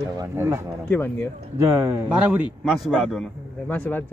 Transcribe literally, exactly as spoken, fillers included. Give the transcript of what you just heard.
के भन्ने हो? बाह्रबुढी। मासु भात हो न। मासु भात।